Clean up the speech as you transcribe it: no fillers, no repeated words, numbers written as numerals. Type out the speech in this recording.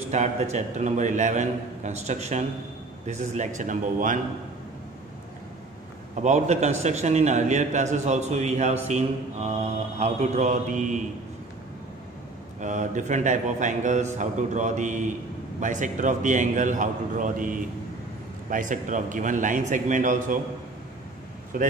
Start the chapter number 11, construction. This is lecture number 1. About the construction, in earlier classes also we have seen how to draw the different type of angles, how to draw the bisector of the angle, how to draw the bisector of given line segment also. So